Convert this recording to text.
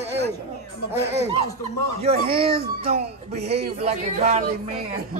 Hey, hey, your hands don't behave like a godly man.